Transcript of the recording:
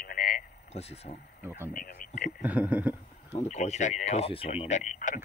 海星さん。わかんない。なんで海星さんなの？